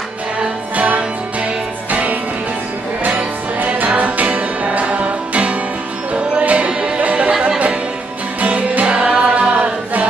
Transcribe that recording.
Got time to maintain these regrets when I think about the way you are.